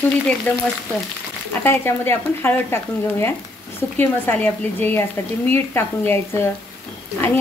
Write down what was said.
एकदम मस्त. आता ह्याच्यामध्ये आपण हळद टाकून घेऊया. सुके मसाले आपले जे असतात ते मीठ टाकून घ्यायचं आणि.